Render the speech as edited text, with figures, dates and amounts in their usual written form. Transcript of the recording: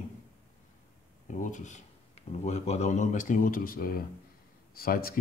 Tem outros, eu não vou recordar o nome, mas tem outros sites que